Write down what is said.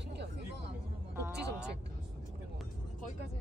신기하게. 복지정책. 거기까지.